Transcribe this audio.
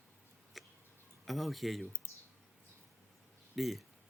เอาว่าโอเคอยู่ ดี